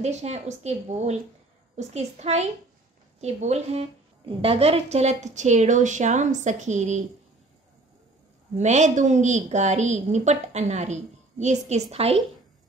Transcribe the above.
बंदिश है उसके बोल, उसकी स्थायी के बोल हैं, डगर चलत छेड़ो श्याम सखीरी, मैं दूंगी गारी निपट अनारी। ये इसकी स्थायी।